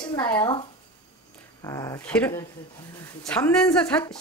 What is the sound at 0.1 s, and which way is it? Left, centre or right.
Speech, centre.